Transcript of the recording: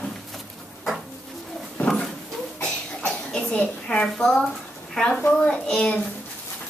Is it purple? Purple is.